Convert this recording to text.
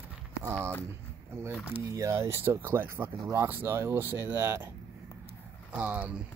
I'm gonna be, I still collect fucking rocks though, I will say that.